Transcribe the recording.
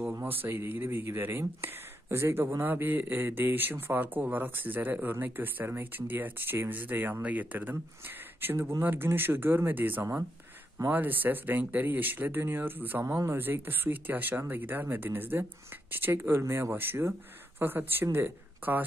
Olmazsa ile ilgili bilgi vereyim. Özellikle buna bir değişim farkı olarak sizlere örnek göstermek için diğer çiçeğimizi de yanına getirdim. Şimdi bunlar gün ışığı görmediği zaman maalesef renkleri yeşile dönüyor. Zamanla özellikle su ihtiyaçlarını da gidermediğinizde çiçek ölmeye başlıyor. Fakat şimdi karşı